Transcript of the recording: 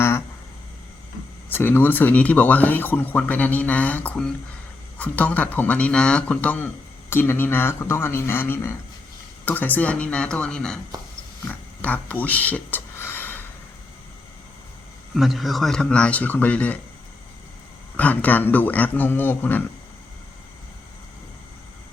สื่อนู้นสื่อนี้ที่บอกว่าเฮ้ยคุณควรเป็นอันนี้นะ คุณต้องตัดผมอันนี้นะ คุณต้องกินอันนี้นะ คุณต้องอันนี้นะอันนี้นะ ต้องใส่เสื้ออันนี้นะ ต้องอันนี้นะ That bullshit มันจะค่อยๆทำลายชีวิตคุณไปเรื่อยๆ ผ่านการดูแอปโง่ๆพวกนั้น